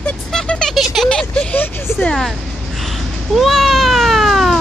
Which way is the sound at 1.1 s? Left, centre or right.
Centre.